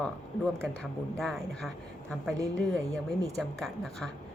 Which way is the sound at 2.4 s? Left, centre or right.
Centre.